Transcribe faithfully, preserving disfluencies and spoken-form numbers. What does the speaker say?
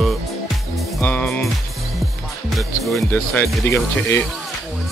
Um, let's go in this side. এদিকে হচ্ছে এ।